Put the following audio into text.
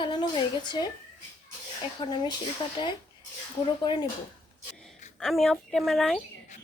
চালানো হয়ে গেছে। এখন আমি শিলপাটায় গুঁড়ো করে নেব। আমি অফ ক্যামেরায়।